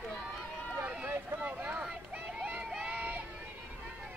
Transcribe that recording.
You got it, Paige. Come on now.